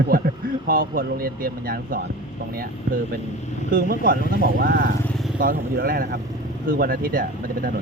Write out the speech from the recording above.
ขวด คอขวดโรงเรียนเตรียมปัญญานุสรณ์ตรงเนี้ยคือเมื่อก่อนต้องบอกว่าตอนผมอยู่แรกๆนะครับ คือวันอาทิตย์อ่ะมันจะเป็นถนน